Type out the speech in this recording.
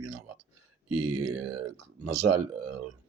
Виноват. І, на жаль,